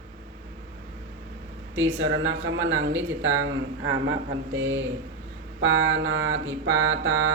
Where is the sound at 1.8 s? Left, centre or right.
Right.